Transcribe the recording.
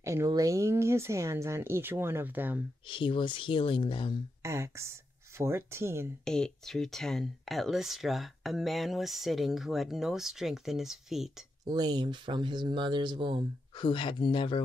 And laying his hands on each one of them, he was healing them. Acts 14:8-10. At Lystra, a man was sitting who had no strength in his feet, lame from his mother's womb, who had never